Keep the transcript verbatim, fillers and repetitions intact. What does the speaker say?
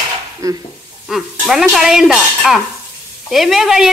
ആ വെള്ളം കളയണ്ട. ആ വേഗം കഴി.